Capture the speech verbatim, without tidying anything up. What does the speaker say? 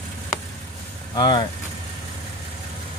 All right.